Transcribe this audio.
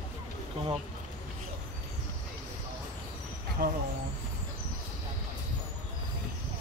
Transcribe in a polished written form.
Kom op. Come on.